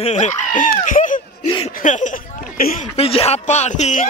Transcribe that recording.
Pijapa ٹھیک۔